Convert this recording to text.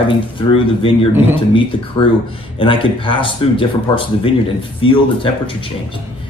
Through the vineyard to meet the crew, and I could pass through different parts of the vineyard and feel the temperature change.